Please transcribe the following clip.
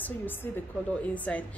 So you see the color inside.